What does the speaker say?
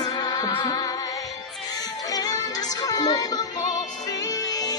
Indescribable.